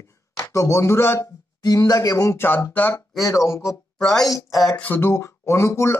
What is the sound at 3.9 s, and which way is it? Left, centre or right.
Speech, centre.